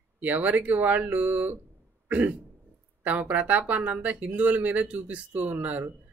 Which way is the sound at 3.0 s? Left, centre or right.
Right.